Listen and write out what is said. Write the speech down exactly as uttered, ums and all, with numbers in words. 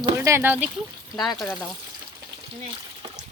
বলটা দাও দেখি, দাঁড়া করে দাও।